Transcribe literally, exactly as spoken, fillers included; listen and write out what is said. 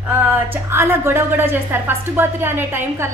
చాలా గొడవ గొడవ చేస్తారు. ఫస్ట్ బర్త్డే అనే టైం కల్లా.